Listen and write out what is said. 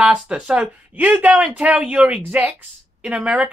So you go and tell your execs in America.